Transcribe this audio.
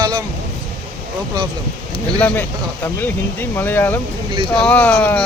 No problem. எல்லாமே Tamil, Hindi, Malayalam, English.